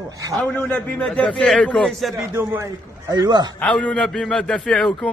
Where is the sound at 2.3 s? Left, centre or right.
Right.